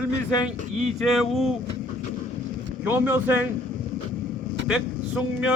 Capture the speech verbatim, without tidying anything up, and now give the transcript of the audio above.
을미생 이재우, 교묘생 백숙면.